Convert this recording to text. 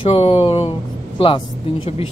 300 plus, 320।